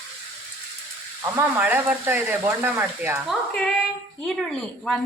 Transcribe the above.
ಅಮ್ಮ, ಮಳೆ ಬರ್ತಾ ಇದೆ, ಬೋಂಡ ಮಾಡ್ತೀಯಾ? ಓಕೆ. ಈರುಳ್ಳಿ.